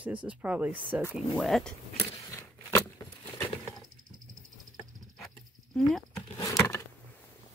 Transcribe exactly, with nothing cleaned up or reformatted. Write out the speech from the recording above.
This is probably soaking wet. Yep.